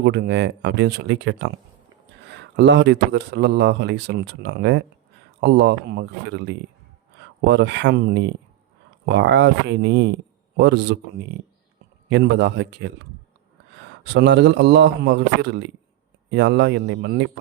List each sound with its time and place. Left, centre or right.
0.0 s speech: right
12.0 s speech: right
14.1 s speech: right